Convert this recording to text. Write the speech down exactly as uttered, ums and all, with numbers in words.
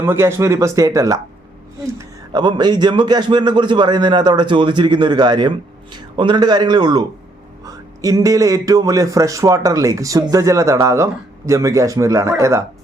ജമ്മു കാശ്മീർ ഇപ്പോൾ സ്റ്റേറ്റ് അല്ല. അപ്പം ഈ ജമ്മു കാശ്മീരിനെ കുറിച്ച് പറയുന്നതിനകത്ത് അവിടെ ചോദിച്ചിരിക്കുന്ന ഒരു കാര്യം, ഒന്ന് രണ്ട് കാര്യങ്ങളേ ഉള്ളൂ. ഇന്ത്യയിലെ ഏറ്റവും വലിയ ഫ്രഷ് വാട്ടർ ലേക്ക്, ശുദ്ധജല തടാകം ജമ്മു കാശ്മീരിലാണ്. ഏതാ?